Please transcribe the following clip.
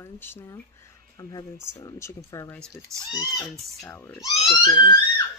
Lunch now. I'm having some chicken fried rice with sweet and sour chicken.